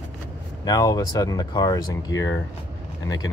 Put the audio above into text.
Now all of a sudden the car is in gear and they can